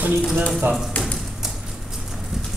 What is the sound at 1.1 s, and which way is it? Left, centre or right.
Tap, centre.